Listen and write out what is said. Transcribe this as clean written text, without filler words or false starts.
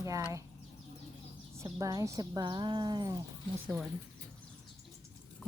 ยาย สบายสบายในสวน